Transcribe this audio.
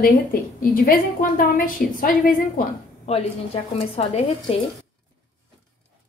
Derreter. E de vez em quando dá uma mexida, só de vez em quando. Olha, gente, já começou a derreter.